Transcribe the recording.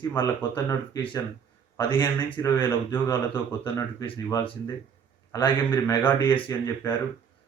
మళ్ళీ కొత్త నోటిఫికేషన్ 15 నుంచి 20 వేల ఉద్యోగాలతో కొత్త నోటిఫికేషన్ ఇవ్వాల్సిందే. అలాగే మీరు మెగా డిఎస్సి అని చెప్పారు.